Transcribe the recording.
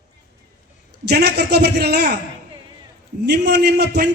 ಜನ ಕರ್ಕೊ ಬರ್ತೀರಲ್ಲ, ನಿಮ್ಮ ನಿಮ್ಮ.